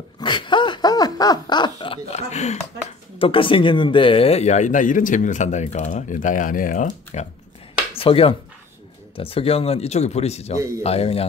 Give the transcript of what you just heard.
똑같이 생겼는데, 야, 나 이런 재미로 산다니까. 예, 나이 아니에요. 야, 석영. 자, 석영은 이쪽에 버리시죠. 예. 아예 그냥.